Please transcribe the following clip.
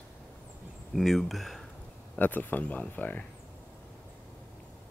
Noob. That's a fun bonfire.